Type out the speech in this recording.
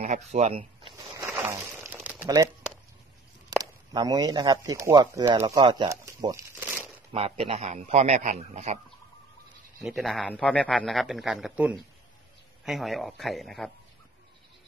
นะครับ ส่วน เมล็ด หมามุ้ยนะครับ ที่คั่วเกลือแล้วก็จะบด มาเป็นอาหารพ่อแม่พันธุ์นะครับ นี่เป็นอาหารพ่อแม่พันธุ์นะครับ เป็นการกระตุ้น ให้หอยออกไข่นะครับ